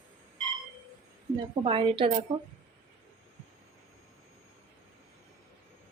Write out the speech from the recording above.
দেখো বাইরেটা দেখো।